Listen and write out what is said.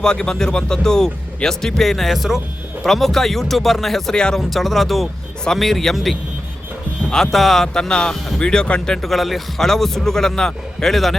ಬಂದಿರುವಂಥದ್ದು SDPIನ ಹೆಸರು. ಪ್ರಮುಖ ಯೂಟ್ಯೂಬರ್ನ ಹೆಸರು ಯಾರು ಅಂತ ಹೇಳಿದ್ರೆ ಅದು ಸಮೀರ್ MD. ಆತ ತನ್ನ ವಿಡಿಯೋ ಕಂಟೆಂಟ್ಗಳಲ್ಲಿ ಹಲವು ಸುಳ್ಳುಗಳನ್ನು ಹೇಳಿದ್ದಾನೆ.